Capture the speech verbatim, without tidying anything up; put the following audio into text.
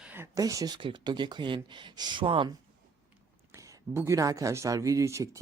beş yüz kırk Dogecoin şu an bugün arkadaşlar, video çektiğim.